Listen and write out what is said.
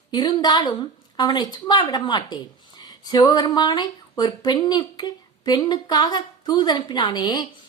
இருந்தாலும் அவனை சும்மா விடமாட்டேன். சிவபெருமானை ஒரு பெண்ணுக்காக தூதனுப்பினானே.